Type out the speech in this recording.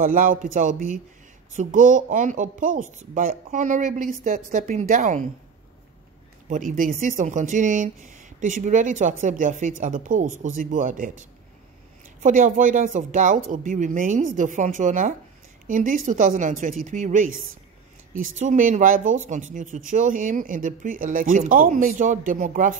Allow Peter Obi to go unopposed by honorably stepping down. But if they insist on continuing, they should be ready to accept their fate at the polls, Ozigbo added. For the avoidance of doubt, Obi remains the frontrunner in this 2023 race. His two main rivals continue to trail him in the pre-election With all major demographic.